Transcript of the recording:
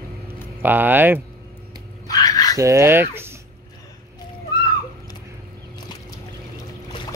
5, 6.